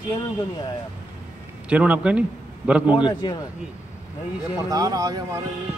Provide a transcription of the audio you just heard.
Chairman क्यों नहीं आया? चेयरमैन आपका नहीं, भरत मोंगे। चेयरमैन नहीं, प्रधान आ गए हमारे।